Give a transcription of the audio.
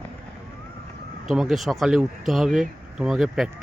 তোমাকে সকালে উঠতে হবে, তোমাকে প্র্যাকটিস।